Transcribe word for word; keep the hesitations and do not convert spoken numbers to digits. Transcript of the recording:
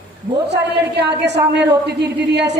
बहुत सारी लड़कियां आके सामने रोती थी, दीदी ऐसे।